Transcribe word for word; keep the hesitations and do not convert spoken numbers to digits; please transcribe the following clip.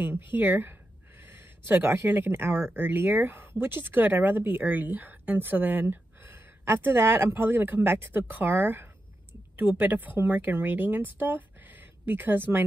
Came here. So I got here like an hour earlier, which is good. I'd rather be early. And so then after that, I'm probably gonna come back to the car, do a bit of homework and reading and stuff, because my